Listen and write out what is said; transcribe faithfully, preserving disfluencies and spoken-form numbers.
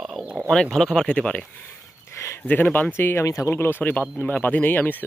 অনেক ভালো খাবার খেতে পারে। যেখানে বাঁধছি আমি ছাগলগুলো, সরি, বাঁধি নেই আমি।